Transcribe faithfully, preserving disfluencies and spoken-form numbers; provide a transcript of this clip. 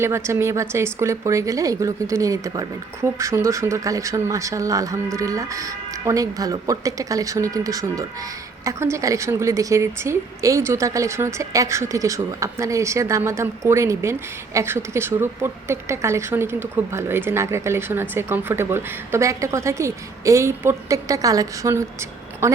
ছেলে বাচ্চা, মেয়ে বাচ্চা স্কুলে পড়ে গেলে এগুলো কিন্তু নিয়ে নিতে পারবেন। খুব সুন্দর সুন্দর কালেকশন, মাশাআল্লাহ, আলহামদুলিল্লাহ, অনেক ভালো। প্রত্যেকটা কালেকশনই কিন্তু সুন্দর। এখন যে কালেকশনগুলি দেখিয়ে দিচ্ছি, এই জুতা কালেকশন হচ্ছে একশো থেকে শুরু। আপনারা এসে দামাদাম করে নেবেন। একশো থেকে শুরু, প্রত্যেকটা কালেকশনই কিন্তু খুব ভালো। এই যে নাগরা কালেকশন আছে, কমফোর্টেবল। তবে একটা কথা কি, এই প্রত্যেকটা কালেকশন হচ্ছে অনেক।